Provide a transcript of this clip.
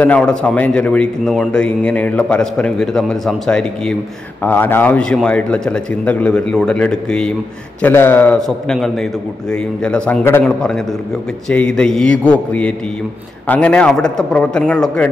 തന്നെ അവിടെ സമയം ചെലവഴിക്കുന്നതുകൊണ്ട് ഇങ്ങനെയുള്ള പരസ്പരം ഇവർ തമ്മിൽ സംസാരിക്കുകയും അനാവശ്യമായിട്ടുള്ള ചില ചിന്തകൾ ഇവരിൽ ഉടലെടുക്കുകയും ചില സ്വപ്നങ്ങൾ നെയ്ത് കൂട്ടുകയും ചില സങ്കടങ്ങൾ പറഞ്ഞു തീർക്കുകയൊക്കെ ചെയ്ത് ഈഗോ ക്രിയേറ്റ് ചെയ്യും. അങ്ങനെ അവിടുത്തെ പ്രവർത്തനങ്ങളിലൊക്കെ.